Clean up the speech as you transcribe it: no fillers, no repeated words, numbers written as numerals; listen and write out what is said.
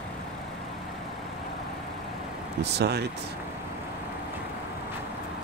Side.